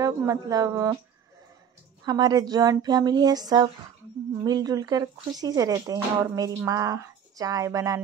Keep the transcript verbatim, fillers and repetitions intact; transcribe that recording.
मतलब हमारे joint family है, सब मिलजुल कर खुशी से रहते हैं। और मेरी माँ चाय बनाने।